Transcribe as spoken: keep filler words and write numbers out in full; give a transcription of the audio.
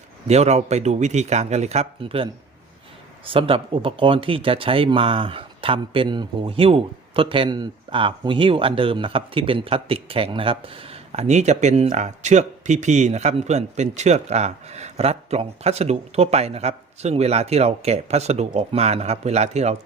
เดี๋ยวเราไปดูวิธีการกันเลยครับเพื่อนๆสำหรับอุปกรณ์ที่จะใช้มาทำเป็นหูหิ้วทดแทนอ่าหูหิ้วอันเดิมนะครับ ที่เป็นพลาสติกแข็งนะครับ อันนี้จะเป็นอ่าเชือก พี พี นะครับเพื่อนๆเป็นเชือกอ่ารัดกล่องพัสดุทั่วไปนะครับ ซึ่งเวลาที่เราแกะพัสดุออกมานะครับ เวลาที่เรา